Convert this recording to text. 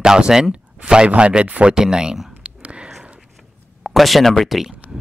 1,549. Question number 3.